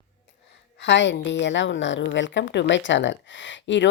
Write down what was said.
Hi అండి, ఎలా ఉన్నారు? Welcome to my channel. ఈరోజు.